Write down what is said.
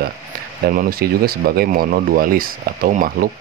Dan manusia juga sebagai monodualis atau makhluk